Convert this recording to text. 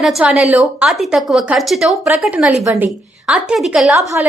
ఛానల్లో అతి తక్కువ ఖర్చుతో ప్రకటనలివ్వండి. అత్యధిక లాభాల.